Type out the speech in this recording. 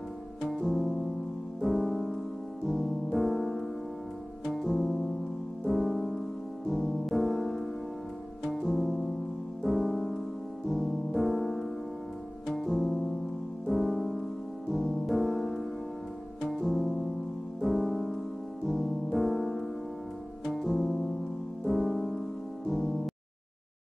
(no speech)